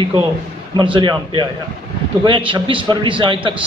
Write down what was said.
को मंजर आम पे आया। तो गोया 26 फरवरी से आज तक।